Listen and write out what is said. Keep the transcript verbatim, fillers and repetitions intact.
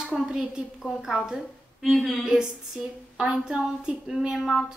Comprido, tipo com cauda, Uhum. esse tecido, ou então tipo mesmo alto.